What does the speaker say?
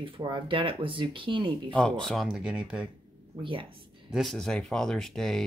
Before I've done it with zucchini before. Oh, so I'm the guinea pig? Well, yes. This is a Father's Day.